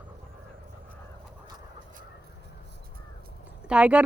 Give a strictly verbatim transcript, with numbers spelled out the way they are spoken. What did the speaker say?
Tiger.